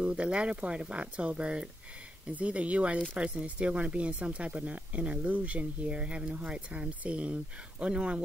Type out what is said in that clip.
The latter part of October is either you or this person is still going to be in some type of an illusion here, having a hard time seeing or knowing.